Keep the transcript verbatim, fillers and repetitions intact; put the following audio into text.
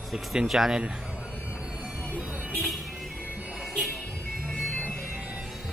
sixteen channel.